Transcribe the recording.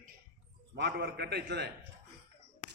Smart work అంటే ఇట్లనే.